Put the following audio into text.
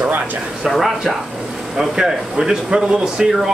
Sriracha. Sriracha. Okay, we just put a little cedar oil.